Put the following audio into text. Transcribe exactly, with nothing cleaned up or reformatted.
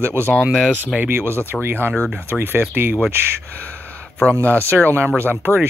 That was on this. Maybe it was a three hundred, three fifty, which from the serial numbers, I'm pretty